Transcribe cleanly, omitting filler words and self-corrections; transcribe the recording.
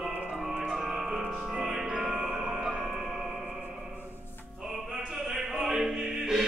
The brighter and shinier, the better they like it.